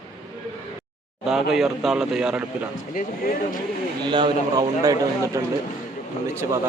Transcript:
പതാക ഉയർത്താനുള്ള തയ്യാറെടുപ്പിലാണ്. എല്ലാവരും റൗണ്ടായിട്ട് നിന്നിട്ടുണ്ട്. ഒന്നിച്ച് പതാക.